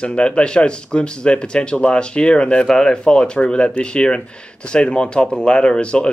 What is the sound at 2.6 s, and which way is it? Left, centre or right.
Speech, centre.